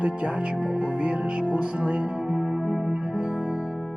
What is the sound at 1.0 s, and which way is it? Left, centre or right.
Music, right.